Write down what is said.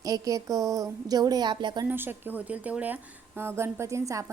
एक एक जेवढे आपल्याकडनं शक्य होतील तेवढ्या गणपतींचा आपण.